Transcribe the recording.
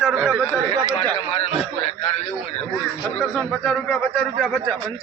રૂપિયા, 50 રૂપિયા, 50, 1750 રૂપિયા, 50 રૂપિયા, 50.